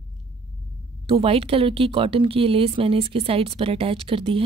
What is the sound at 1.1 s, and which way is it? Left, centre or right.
Speech, right.